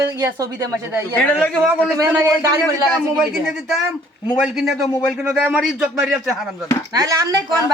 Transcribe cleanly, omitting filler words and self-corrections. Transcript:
ইয়া ছবি দে মাসে দেয়। এটা লাগে হওয়া তুমি এখন এই দাড়ি মাড়ি লাগাইছো কি মোবাইল কিনে দিতাম, মোবাইল কিনে তো মোবাইল কিনে দেয়, আমার ইজ্জত মারি আছে হারামজাদা। নাহলে আমনে কোন।